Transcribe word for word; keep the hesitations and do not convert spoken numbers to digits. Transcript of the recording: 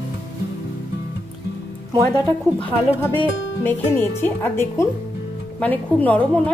ময়দাটা খুব ভালোভাবে মেখে নিয়েছি, আর দেখুন মানে খুব নরমও নয়।